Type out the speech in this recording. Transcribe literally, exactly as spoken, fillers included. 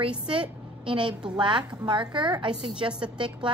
Erase it in a black marker. I suggest a thick black.